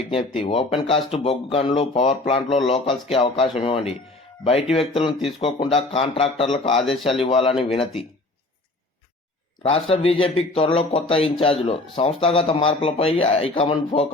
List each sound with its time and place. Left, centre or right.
0.3 s speech: left
9.6 s speech: left